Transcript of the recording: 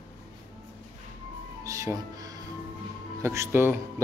Все. Так что.